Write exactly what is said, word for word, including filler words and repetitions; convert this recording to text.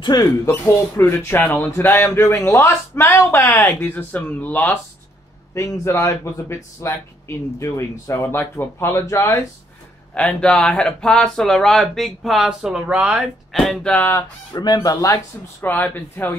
To the Paul Pluta channel, and today I'm doing Lost Mailbag. These are some lost things that I was a bit slack in doing, so I'd like to apologize. And uh, I had a parcel arrive, big parcel arrived, and uh, remember, like, subscribe, and tell